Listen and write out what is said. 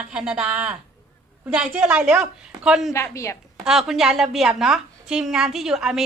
แคนาดา คุณยายชื่ออะไรเร็วคน ระเบียบ คุณยายระเบียบเนาะทีมงานที่อยู่อเม